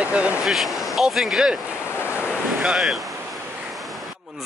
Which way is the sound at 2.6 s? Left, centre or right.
Centre.